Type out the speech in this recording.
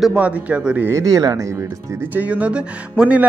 ബാധിക്കാത്തൊരു ഏരിയയിലാണ് ഈ വീട് സ്ഥിതി ചെയ്യുന്നത്. മുന്നിൽ.